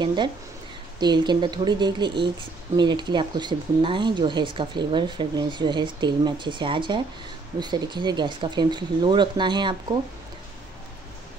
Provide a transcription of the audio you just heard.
अंदर तेल के अंदर थोड़ी देर के लिए 1 मिनट के लिए आपको उसे भूनना है, जो है इसका फ्लेवर फ्रेगरेंस जो है इस तेल में अच्छे से आ जाए। उस तरीके से गैस का फ्लेम स्लो रखना है आपको।